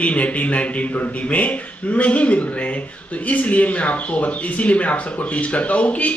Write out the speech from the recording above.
18, 19, 20 में नहीं मिल रहे हैं। तो इसलिए मैं आप सबको टीच करता हूँ कि।